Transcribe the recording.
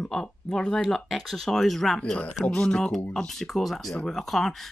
What are they like? Exercise ramps, like they can run up, obstacles. That's the word. I can't.